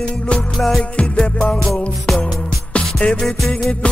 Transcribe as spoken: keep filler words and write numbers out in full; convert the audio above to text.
Look like it dep on ground slow. Everything it.